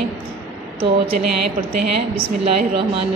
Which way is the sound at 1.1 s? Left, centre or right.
Right.